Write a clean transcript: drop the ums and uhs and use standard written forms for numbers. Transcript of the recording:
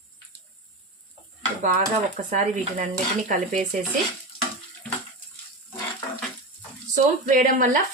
బాగా ఒక్కసారి వీటిని అన్నిటినీ కలిపేసేసి, సోంపు వేయడం వల్ల